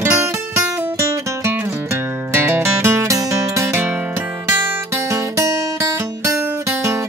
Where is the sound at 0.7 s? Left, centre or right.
Right.